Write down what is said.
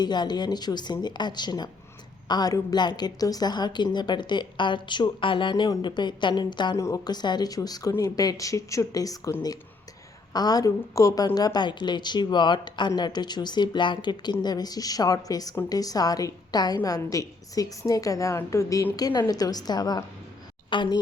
దిగాలి అని చూసింది అర్చన. ఆరు బ్లాంకెట్తో సహా కింద పడితే అర్చు అలానే ఉండిపోయి తనను తాను ఒక్కసారి చూసుకుని బెడ్షీట్ చుట్టేసుకుంది. ఆరు కోపంగా పైకి లేచి వాట్ అన్నట్టు చూసి బ్లాంకెట్ కింద వేసి షార్ట్ వేసుకుంటే సారీ టైం అంది. 6నే కదా అంటూ దీనికే నన్ను తోస్తావా అని.